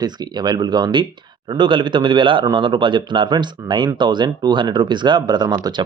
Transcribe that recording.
అవైలబుల్గా ఉంది. రెండు కలిపి 9,200 రూపాయలు చెప్తున్నారు ఫ్రెండ్స్. 9,200 రూపీస్గా బ్రదర్ మనతో.